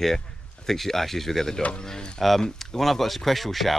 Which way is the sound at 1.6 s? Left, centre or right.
Left.